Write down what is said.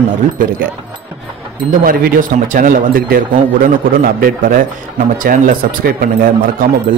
அருள் பெறுக. இந்த மாதிரி வீடியோஸ் நம்ம சேனலில் வந்துக்கிட்டே இருக்கும். உடனுக்குடன் அப்டேட் பெற நம்ம சேனலை சப்ஸ்கிரைப் பண்ணுங்கள். மறக்காமல் பெல்.